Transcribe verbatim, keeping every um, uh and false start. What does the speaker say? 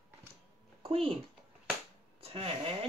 Queen. Ten.